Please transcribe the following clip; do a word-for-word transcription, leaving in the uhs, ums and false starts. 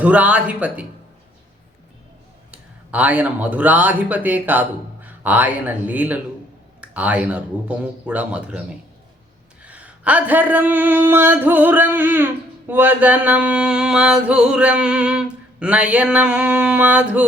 మధురాధిపతి. ఆయన మధురాధిపతే కాదు, ఆయన లీలలు, ఆయన రూపము కూడా మధురమే. అధరం మధురం, వదనం మధురం, నయనం మధు.